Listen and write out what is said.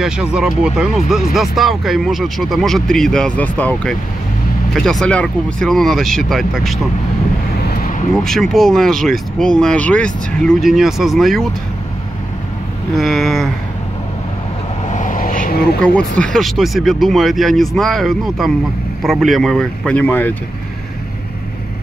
Я сейчас заработаю. Ну, с доставкой, может, что-то, может, 3, да, с доставкой. Хотя солярку все равно надо считать, так что. В общем, полная жесть. Полная жесть. Люди не осознают. Руководство что себе думает, я не знаю. Ну, там проблемы, вы понимаете.